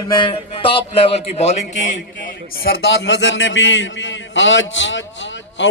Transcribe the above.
में top level की bowling की। सरदार मजहर ने भी आज।